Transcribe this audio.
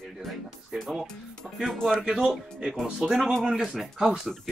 ているデザインなんですけれども、くよくはあるけど、この袖の部分ですね、カフスって